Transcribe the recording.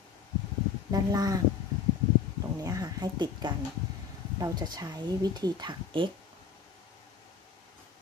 ด้านล่าง ตรงนี้ค่ะให้ติดกัน เราจะใช้วิธีถัก X